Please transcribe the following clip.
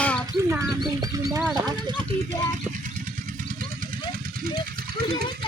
তুই না।